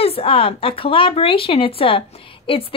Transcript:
Is a collaboration. It's the